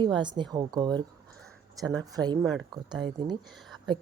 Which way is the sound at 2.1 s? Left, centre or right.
Centre.